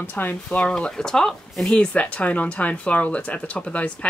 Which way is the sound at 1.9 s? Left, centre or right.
Left.